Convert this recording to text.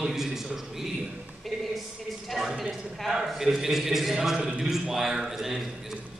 Using social media. It's a testament to the power of social media. It's as much of a news wire as anything, isn't it?